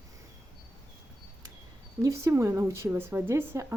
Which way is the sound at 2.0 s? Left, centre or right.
Right.